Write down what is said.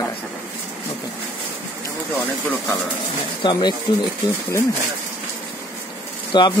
টাকা। ওকে, এর মধ্যে অনেকগুলো কালার আছে। হ্যাঁ, তো আমরা একটু একটু খুলেন। হ্যাঁ, তো।